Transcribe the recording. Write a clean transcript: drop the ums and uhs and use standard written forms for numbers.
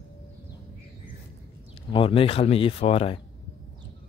और मेरे ख्याल में ये फवारा है।